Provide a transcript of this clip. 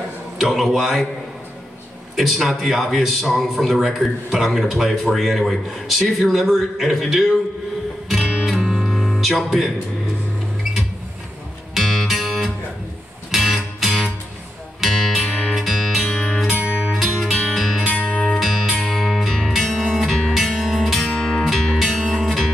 Don't know why. It's not the obvious song from the record, but I'm going to play it for you anyway. See if you remember it, and if you do, jump in.